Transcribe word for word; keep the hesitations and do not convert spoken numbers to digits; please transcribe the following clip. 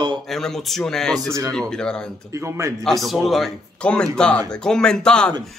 È un'emozione indescrivibile, veramente. I commenti assolutamente. Commentate, commentate.